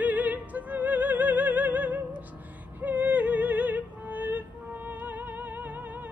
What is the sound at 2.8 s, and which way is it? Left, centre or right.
Music, centre.